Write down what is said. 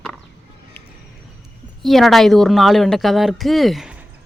என்னடா இது ஒரு 4 வெண்டைக்காய் தான் இருக்குது.